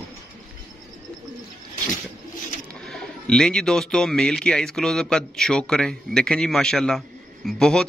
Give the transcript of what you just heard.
ठीक है। लें जी दोस्तों, मेल की आइज़ क्लोजअप का शौक करें। देखें जी माशाल्लाह बहुत।